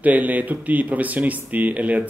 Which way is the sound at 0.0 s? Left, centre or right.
Right.